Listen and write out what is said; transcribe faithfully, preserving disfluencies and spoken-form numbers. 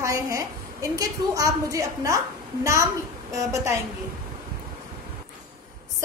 हैं, इनके थ्रू आप मुझे अपना नाम बताएंगे।